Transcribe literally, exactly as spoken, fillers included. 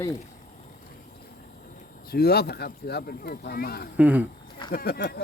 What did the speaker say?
เสือครับเสือเป็นผู้พามา อืม